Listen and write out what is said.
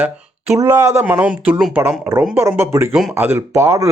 துள்ளாத மனமும் துள்ளும் படம் ரொம்ப ரொம்ப பிடிக்கும். அதில் பாடல்.